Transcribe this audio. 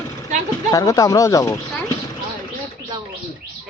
স্নান করতে আমরাও যাবো।